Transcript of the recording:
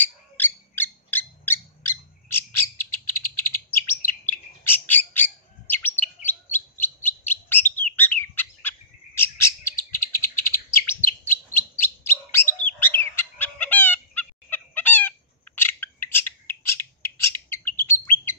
(no speech)